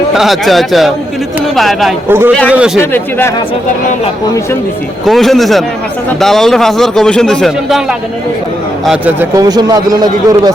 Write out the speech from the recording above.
আচ্ছা আচ্ছা। উকিল তো ভাই ভাই। ওগুলো থেকে বেশি? বেশি ভাই, 5000 মামলা কমিশন দিছি। কমিশন দিছেন? দালালরে 5000 কমিশন দিছেন? কমিশন দাম লাগে না। আচ্ছা আচ্ছা, কমিশন না দিলে নাকি গরু।